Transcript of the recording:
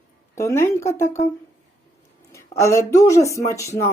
Тоненька така, але дуже смачна.